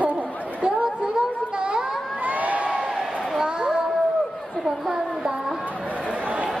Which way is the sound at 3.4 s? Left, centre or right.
Centre.